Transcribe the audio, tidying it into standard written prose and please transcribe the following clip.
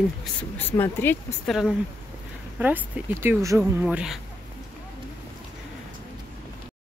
Смотреть по сторонам. Раз, и ты уже у моря.